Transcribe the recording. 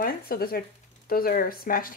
So those are smashed